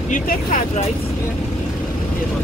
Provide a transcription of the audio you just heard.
You take card, right? Yeah.